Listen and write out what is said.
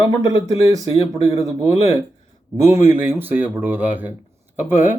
பரமண்டலத்திலே செய்யப்படுகிறது போல பூமியிலேயும் செய்யப்படுவதாக. அப்போ